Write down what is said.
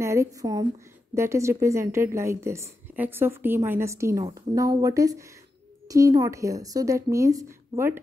Generic form that is represented like this, x of t minus t naught. Now what is t naught here? So that means what?